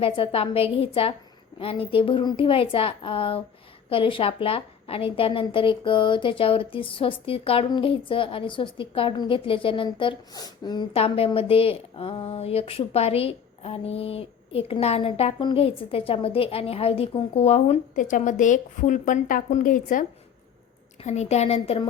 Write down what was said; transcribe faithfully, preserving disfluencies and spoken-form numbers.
तांब्याचा तांब्या घ्यायचा आणि ते भरून ठेवायचा कलश आपला. आणि त्यानंतर एक त्याच्यावरती स्वस्तिक काढून घ्यायचं आणि स्वस्तिक काढून घेतल्याच्या नंतर तांब्यामध्ये एक सुपारी आणि एक नाणं टाकून घ्यायचं त्याच्यामध्ये आणि हळदी कुंकू वाहून त्याच्यामध्ये एक फूल पण टाकून घ्यायचं. आणि त्यानंतर मग.